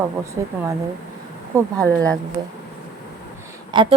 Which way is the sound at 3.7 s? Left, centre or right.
Centre.